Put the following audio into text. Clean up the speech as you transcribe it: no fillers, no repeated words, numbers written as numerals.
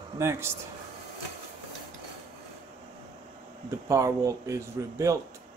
Next, the Powerwall is rebuilt.